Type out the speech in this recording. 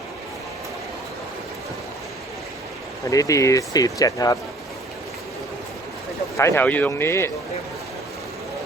อันนี้D47นะครับ ท้ายแถวอยู่ตรงนี้